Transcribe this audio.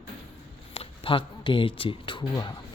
พระเกจิทั่ว